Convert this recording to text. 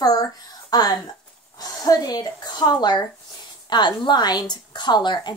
fur hooded collar, lined collar, and